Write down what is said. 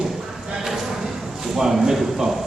ผมว่าไม่ถูกต้อง